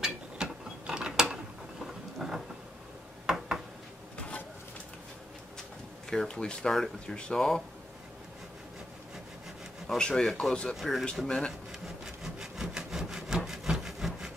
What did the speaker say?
Carefully start it with your saw. I'll show you a close-up here in just a minute.